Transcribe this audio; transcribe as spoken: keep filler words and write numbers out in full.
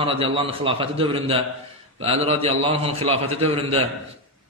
Radiyallahu anh xilafəti dövründə və Əli radiyallahu anhın xilafəti dövründə.